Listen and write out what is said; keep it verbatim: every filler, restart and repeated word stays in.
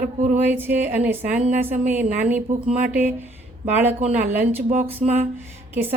ભરપૂર હોય છે અને સાંજના સમયે નાની ભૂખ માટે બાળકોના લંચ બોક્સમાં કે.